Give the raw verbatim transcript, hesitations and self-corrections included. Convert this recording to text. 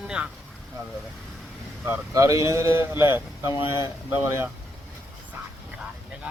തന്നെയാണ്. അതെ അതെ സർക്കാർ ഇതിനെതിരെ അല്ലേ ശക്തമായ എന്താ പറയാ? സർക്കാരിന്റെ.